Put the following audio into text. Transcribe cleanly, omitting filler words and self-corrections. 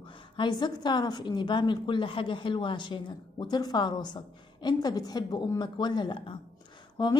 عايزاك تعرف إني بعمل كل حاجة حلوة عشانك وترفع راسك. أنت بتحب أمك ولا لأ؟ هو.